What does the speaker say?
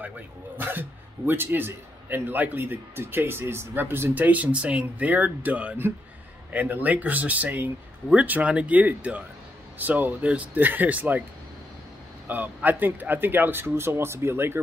Like, wait, well, which is it? And likely the case is the representation saying they're done, and the Lakers are saying we're trying to get it done. So there's like, I think Alex Caruso wants to be a Laker.